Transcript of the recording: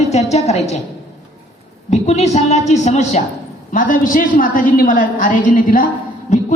चर्चा करायची आहे. भिक्खुनी संघाची समस्या माझा विशेष माताजींनी मला आर्यजींनी दिला. भिक्खू.